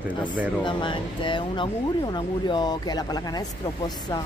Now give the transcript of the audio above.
Davvero. Assolutamente, un augurio che la pallacanestro possa